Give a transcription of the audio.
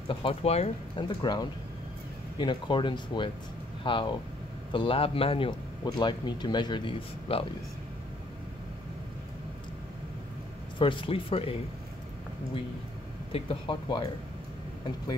The hot wire and the ground in accordance with how the lab manual would like me to measure these values. Firstly, for A, we take the hot wire and place